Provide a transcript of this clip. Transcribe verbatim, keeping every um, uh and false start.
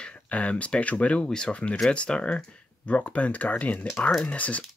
Um, Spectral Widow, we saw from the Dread Starter. Rockbound Guardian. The art in this is